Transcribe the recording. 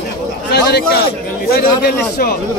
4000 টাকা, 4200।